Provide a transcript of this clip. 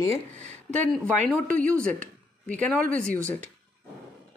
Then why not to use it? We can always use it.